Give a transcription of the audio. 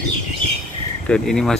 Dan ini masih